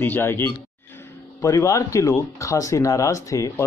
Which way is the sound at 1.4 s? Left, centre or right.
Left.